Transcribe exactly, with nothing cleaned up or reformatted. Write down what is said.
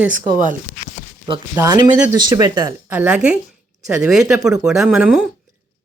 చేసుకోవాలి, దాని మీద దృష్టి పెట్టాలి. అలాగే చదివేటప్పుడు కూడా మనము.